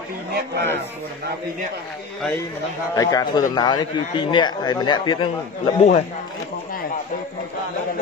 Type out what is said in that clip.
2នាក់បាទធ្វើដំណើរ2នាក់ហើយមិនដឹងថា ហើយការធ្វើដំណើរនេះគឺ2នាក់ហើយម្នាក់ទៀតហ្នឹងរបួសហើយ។